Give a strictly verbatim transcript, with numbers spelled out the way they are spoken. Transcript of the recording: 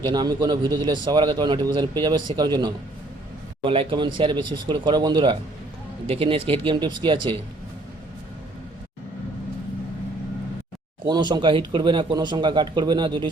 যেন আমি কোনো ভিডিও দিলে সবার আগে তোমার নোটিফিকেশান পেয়ে যাবে শেখার জন্য। Like, comment, share বেশি বেশি করে করো বন্ধুরা। দেখে নিয়ে আজকে hit game tips কী আছে। কোনো সংখ্যা হিট করবে না, কোনো সংখ্যা গার্ড করবে না, দুটি।